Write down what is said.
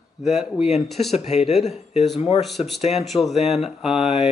that we anticipated is more substantial than I